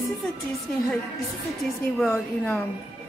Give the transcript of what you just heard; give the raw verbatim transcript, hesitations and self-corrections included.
This is a Disney. This is a Disney World in um.